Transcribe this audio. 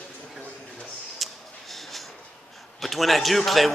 Okay, we can do that. But when I do play